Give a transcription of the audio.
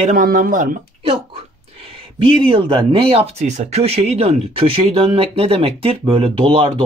Terim anlam var mı? Yok. Bir yılda ne yaptıysa köşeyi döndü. Köşeyi dönmek ne demektir? Böyle dolar.